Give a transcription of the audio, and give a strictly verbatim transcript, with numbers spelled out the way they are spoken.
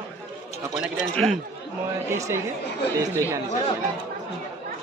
কইনা কেতিয়া আনিছিলে? মই তেইছ তাৰিখে। তেইছ তাৰিখে আনিছে কইনা।